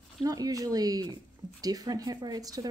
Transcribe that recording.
Not usually different hit rates to the